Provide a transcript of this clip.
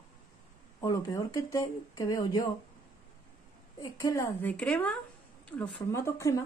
O lo peor que veo yo, es que las de crema, los formatos crema,